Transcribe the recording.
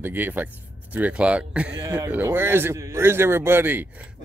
The gate for like 3 o'clock. Yeah, Where is it? Where is everybody?